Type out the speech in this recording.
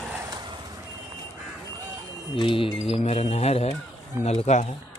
ये मेरा नहर है, नलका है।